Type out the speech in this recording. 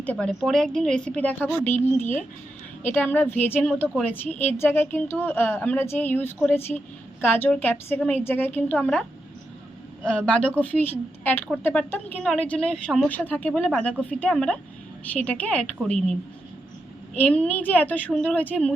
পারে। পরে একদিন রেসিপি দেখাবো ডিম দিয়ে। এটা আমরা ভেজের মতো করেছি। এর জায়গায় কিন্তু আমরা যে ইউজ করেছি গাজর, ক্যাপসিকাম, এর জায়গায় কিন্তু আমরা বাঁধাকপি অ্যাড করতে পারতাম, কিন্তু অনেকজনের সমস্যা থাকে বলে বাঁধাকপিতে আমরা সেটাকে অ্যাড করিনি। এমনি যে এত সুন্দর হয়েছে।